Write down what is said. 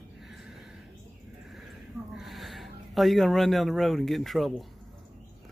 Oh, you're going to run down the road and get in trouble.